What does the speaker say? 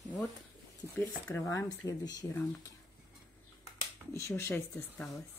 Вот, теперь вскрываем следующие рамки. Еще 6 осталось.